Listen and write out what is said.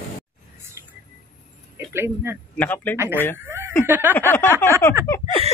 I-play mo na. Naka-play na po yan.